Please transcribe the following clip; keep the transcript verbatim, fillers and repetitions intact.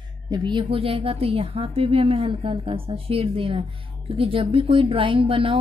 जब ये हो जाएगा तो यहाँ पे भी हमें हल्का हल्का सा शेड देना है, क्योंकि जब भी कोई ड्राइंग बनाओ।